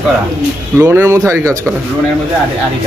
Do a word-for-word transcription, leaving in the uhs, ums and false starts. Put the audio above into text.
করা। লোনের মধ্যে আরি কাজ করা। লোনের মধ্যে আরি।